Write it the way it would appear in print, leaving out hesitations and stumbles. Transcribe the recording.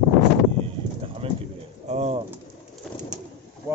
بتاع حمام كبير. آه.